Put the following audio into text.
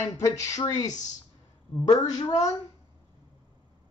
Patrice Bergeron.